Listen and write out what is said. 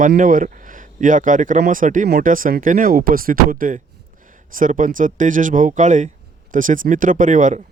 मान्यवर या कार्यक्रमासाठी मोठ्या संख्येने उपस्थित होते. सरपंच तेजस भाऊ काळे तसेच मित्रपरिवार.